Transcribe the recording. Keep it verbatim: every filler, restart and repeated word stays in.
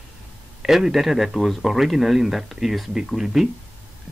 Every data that was originally in that U S B will be